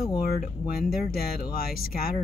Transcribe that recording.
Lord when their dead lie scattered.